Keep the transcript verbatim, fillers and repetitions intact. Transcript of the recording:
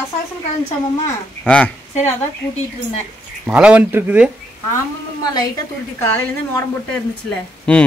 கசாசன் கிளம்பிச்சாமாம்மா? ஆ சரி, அதான் கூட்டிட்டு இருந்தேன். மழை வந்துட்டு இருக்குது. ஆமாம்மா, லைட்டா தூரிட்டு காலையில இருந்தே மோடம் போட்டே இருந்துச்சுல. ம்.